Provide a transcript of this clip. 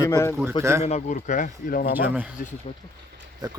Wchodzimy na górkę. Ile ona Idziemy. ma? 10 metrów?